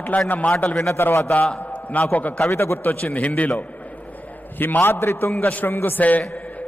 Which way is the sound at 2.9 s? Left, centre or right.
Left.